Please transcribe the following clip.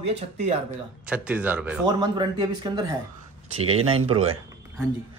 ये 36,000 रुपये का। 36,000 रुपये का। 4 मंथ वारंटी अभी इसके अंदर है। ठीक है, ये 9 प्रो है। हाँ जी।